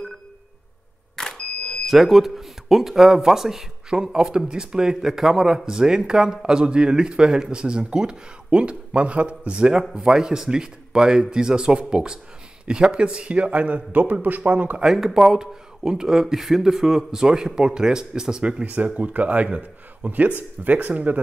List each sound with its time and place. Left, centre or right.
1.1 s vehicle: centre
1.9 s a man's voice: centre; by 14.8 s right
14.8 s speech: centre
18.6 s a man's voice: right